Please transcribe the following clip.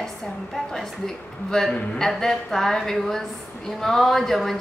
SMP atau SD, but at that time it was zaman.